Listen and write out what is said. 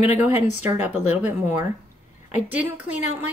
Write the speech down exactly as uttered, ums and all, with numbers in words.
I'm gonna go ahead and stir it up a little bit more. I didn't clean out my